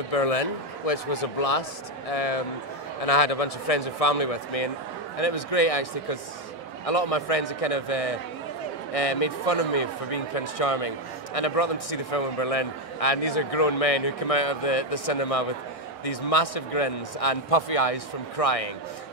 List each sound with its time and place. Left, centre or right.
0.1 s a man's voice: left